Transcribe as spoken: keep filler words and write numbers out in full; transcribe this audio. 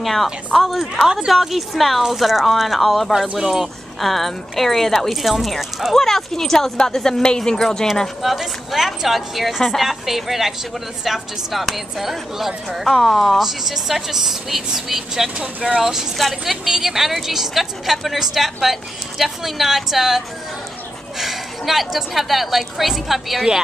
Out yes. all the, all the doggy smells that are on all of our little um, area that we film here. Oh. What else can you tell us about this amazing girl, Jana? Well, this lap dog here is a staff favorite. Actually, one of the staff just stopped me and said, I love her. Aww. She's just such a sweet, sweet, gentle girl. She's got a good medium energy. She's got some pep in her step, but definitely not, uh, not doesn't have that like crazy puppy energy. Yeah.